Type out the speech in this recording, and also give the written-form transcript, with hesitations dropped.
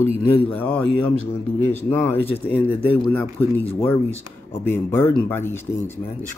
Willy-nilly, like, oh yeah, I'm just going to do this. No, it's just the end of the day, we're not putting these worries or being burdened by these things, man.